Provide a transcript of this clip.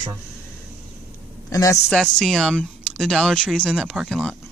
And that's the Dollar Tree's in that parking lot.